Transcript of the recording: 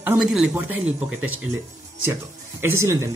Ah, no, mentira, el de cuarta es el del Pokétch. Cierto, ese sí lo entendí.